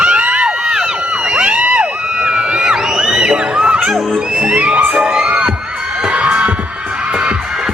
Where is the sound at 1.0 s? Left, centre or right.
Right.